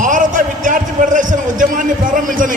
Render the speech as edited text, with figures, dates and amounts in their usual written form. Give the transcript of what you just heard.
భారత విద్యార్థి ఫెడరేషన్ ఉద్యమాన్ని ప్రారంభించని.